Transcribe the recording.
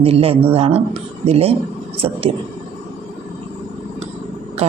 എന്നതാണ് ഇതിലെ സത്യം.